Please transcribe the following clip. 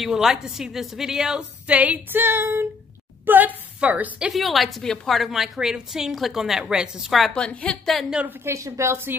You would like to see this video, stay tuned. But first, if you would like to be a part of my creative team, click on that red subscribe button, hit that notification bell so you